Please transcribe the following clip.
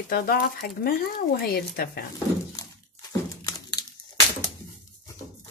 يتضاعف حجمها وهيرتفع.